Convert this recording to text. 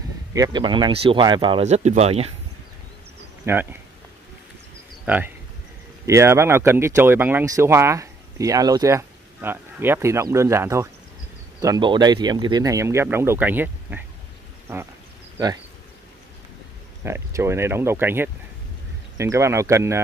Ghép cái bằng lăng siêu hoa vào là rất tuyệt vời nhé. Đấy. Đây. Thì bác nào cần cái chồi bằng lăng siêu hoa thì alo cho em. Đấy, ghép thì nó cũng đơn giản thôi. Toàn bộ đây thì em cứ tiến hành em ghép đóng đầu cành hết. Này. Đó. Đây. Đấy, chồi này đóng đầu cành hết. Nên các bác nào cần.